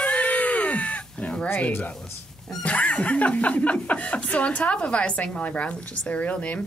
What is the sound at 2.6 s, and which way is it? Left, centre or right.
A woman's voice, left.